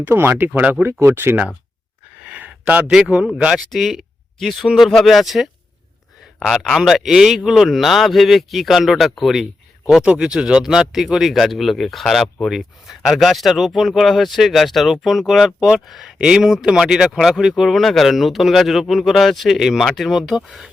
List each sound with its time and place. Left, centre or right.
0.0 s speech: right
1.0 s speech: right
2.2 s a sound: centre
3.3 s speech: centre
3.7 s speech: centre